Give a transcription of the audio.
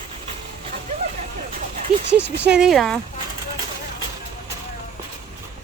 Hiç hiçbir şey değil ha.